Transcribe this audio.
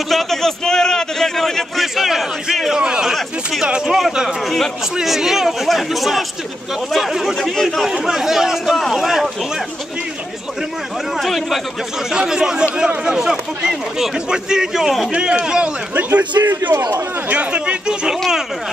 Депутат обласної ради, дайте мені пройти! Олег, спокійно! Олег, спокійно! Тримай, тримай! Спокійно! Відпустіть його! Відпустіть його! Я собі йду нормально!